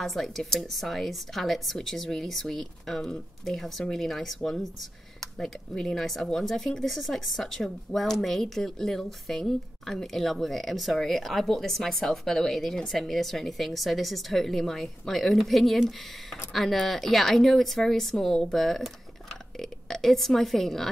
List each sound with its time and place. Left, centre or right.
0.0 s speech: centre